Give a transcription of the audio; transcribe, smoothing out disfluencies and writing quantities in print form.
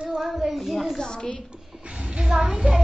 The one where you see the zombie. Escape? The zombie.